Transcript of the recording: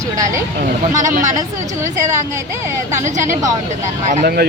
చూడాలి. మనం మనసు చూసేదాకా అయితే తనుజనే బాగుంటుంది అనమాట. అందంగా.